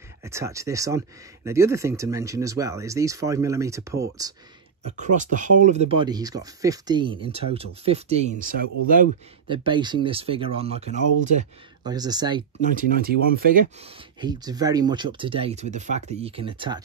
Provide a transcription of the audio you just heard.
Attach this on. Now, the other thing to mention as well is these 5mm ports across the whole of the body. He's got 15 in total, 15. So although they're basing this figure on like an older, like as I say, 1991 figure, he's very much up to date with the fact that you can attach